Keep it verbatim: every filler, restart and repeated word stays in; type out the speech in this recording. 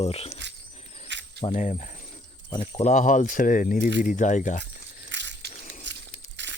মানে মানে কোলাহল ছেড়ে নিরিবিলি জায়গা।